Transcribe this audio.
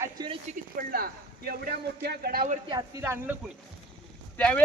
आश्चर्यचकित पडला की एवढ्या मोठ्या गडावरती हत्तीला आणलं कुणी? त्यावेळेस.